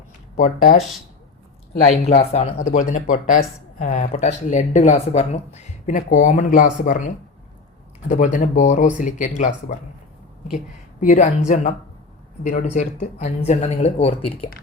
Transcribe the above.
Potash lime glass ആണ്. അതുപോലെ തന്നെ potash lead glass പറഞ്ഞു, പിന്നെ കോമൺ ഗ്ലാസ് പറഞ്ഞു, അതുപോലെ തന്നെ ബോറോസിലിക്കേറ്റ് ഗ്ലാസ് പറഞ്ഞു. ഓക്കെ, അപ്പോൾ ഈ ഒരു 5 എണ്ണം ഇതിനോട് ചേർത്ത് 5 എണ്ണം നിങ്ങൾ ഓർത്തിരിക്കുക.